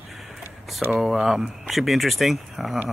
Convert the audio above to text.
So should be interesting.